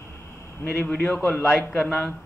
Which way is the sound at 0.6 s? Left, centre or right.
Left.